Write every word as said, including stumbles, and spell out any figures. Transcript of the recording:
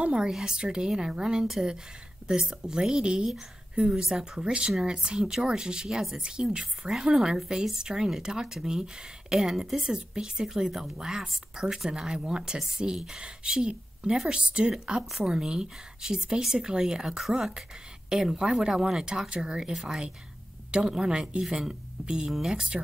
Walmart yesterday and I run into this lady who's a parishioner at Saint George, and she has this huge frown on her face trying to talk to me. And this is basically the last person I want to see. She never stood up for me. She's basically a crook. And why would I want to talk to her if I don't want to even be next to her?